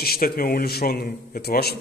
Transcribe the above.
Считать меня умалишенным, это ваше.